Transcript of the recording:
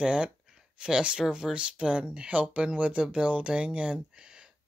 That Fast River's been helping with the building, and